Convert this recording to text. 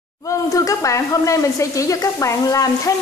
Vâng, thưa các bạn, hôm nay mình sẽ chỉ cho các bạn làm thế.